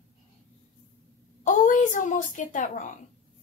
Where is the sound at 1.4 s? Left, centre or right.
Left.